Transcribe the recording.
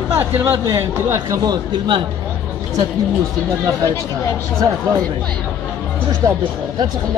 תלמד מהם, תלמד כבוד, תלמד קצת נימוס, תלמד מהחיים שלך, קצת, לא הרבה. אפילו שאתה הבכור, אתה צריך.